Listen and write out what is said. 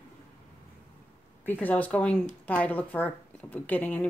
Because I was going by to look for getting a new